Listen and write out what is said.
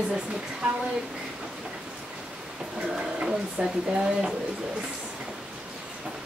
Is this metallic? One second, guys. What is this?